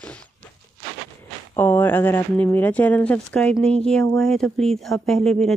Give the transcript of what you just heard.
और अगर आपने मेरा चैनल सब्सक्राइब नहीं किया हुआ है तो प्लीज़ आप पहले मेरा